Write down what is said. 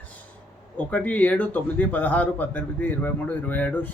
1, 7, 9, 16, 18, 23, 27.